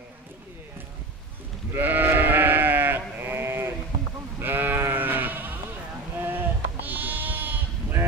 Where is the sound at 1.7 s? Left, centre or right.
Right.